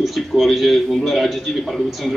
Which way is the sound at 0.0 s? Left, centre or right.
Centre.